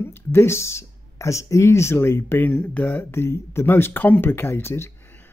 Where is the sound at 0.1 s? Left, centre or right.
Left.